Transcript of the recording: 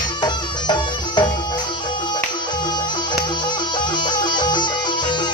(no speech)